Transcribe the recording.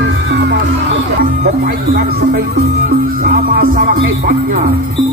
Sama-sama memainkan seting, sama-sama hebatnya.